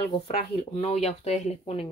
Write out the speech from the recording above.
Algo frágil o no, ya ustedes le ponen.